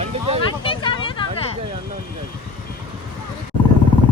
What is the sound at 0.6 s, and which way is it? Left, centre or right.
Vehicle, centre.